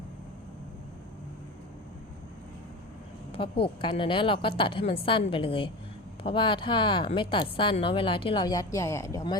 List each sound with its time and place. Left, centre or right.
3.3 s a woman's voice: left